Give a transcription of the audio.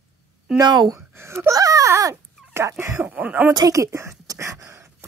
No. Ah! God, I'm gonna take it.